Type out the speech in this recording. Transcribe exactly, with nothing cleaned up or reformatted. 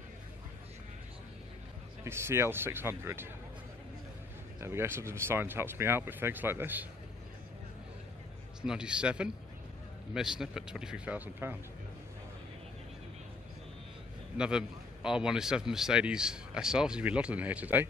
The C L six hundred. There we go, sometimes the signs helps me out with things like this. It's ninety-seven, Mesnip at twenty-three thousand pounds. Another R one oh seven Mercedes S L, there's going to be a lot of them here today.